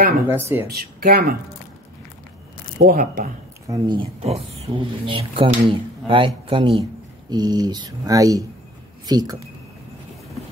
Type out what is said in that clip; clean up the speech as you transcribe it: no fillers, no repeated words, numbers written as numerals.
Cama. Lugar certo. Cama. Ô, rapaz. Caminha. Tá surdo mesmo. Caminha. Vai, caminha. Isso. Aí. Fica.